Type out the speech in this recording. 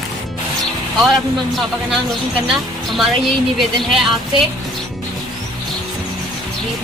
और अपने mummy papa का नाम रोशन करना, हमारा यही निवेदन है आपसे।